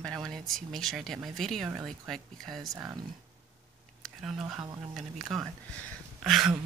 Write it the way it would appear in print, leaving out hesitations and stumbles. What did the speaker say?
But I wanted to make sure I did my video really quick because I don't know how long I'm going to be gone.